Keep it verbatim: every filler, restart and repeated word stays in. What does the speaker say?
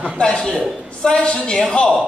但是三十年后。